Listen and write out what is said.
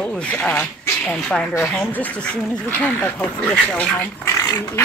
And find her a home just as soon as we can, but hopefully a show home.